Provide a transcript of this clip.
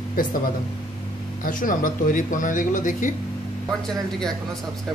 পেস্তা বাদাম। আসুন আমরা তৈরি প্রণালীগুলো দেখি। আমার চ্যানেলটিকে এখনও সাবস্ক্রাইব